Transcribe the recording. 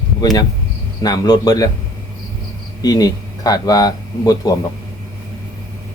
บ่เป็นหยัง น้ำลดเบิดแล้ว ปีนี้คาดว่าบ่ท่วมดอก